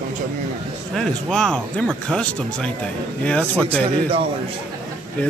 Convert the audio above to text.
That is wild. Them are customs, ain't they? Yeah, that's what that is. $600. Yeah,